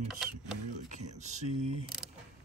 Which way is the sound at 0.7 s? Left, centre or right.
Right.